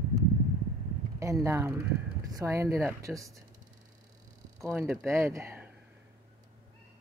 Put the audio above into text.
And so I ended up just going to bed.